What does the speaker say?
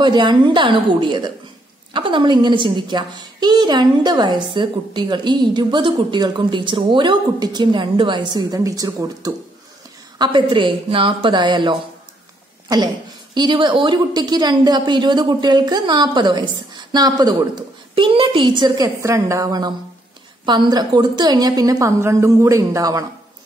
2 കൂടിയത്. അപ്പൊ നമ്മൾ ഇങ്ങനെ ചിന്തിക്കുക, ഈ 2 വയസ്സ് കുട്ടികൾ, ഈ 20 കുട്ടികൾക്കും ടീച്ചർ ഓരോ കുട്ടിക്കും 2 വയസ്സ് വീതം ടീച്ചർ കൊടുത്തു. അപ്പൊ എത്രയായി? 40 ആയല്ലോ അല്ലെ? ഒരു കുട്ടിക്ക് 2, അപ്പൊ 20 കുട്ടികൾക്ക് 40 വയസ്സ്, 40 കൊടുത്തു. പിന്നെ ടീച്ചർക്ക് എത്ര ഉണ്ടാവണം? കൊടുത്തു കഴിഞ്ഞാൽ പിന്നെ 12 കൂടെ ഉണ്ടാവണം.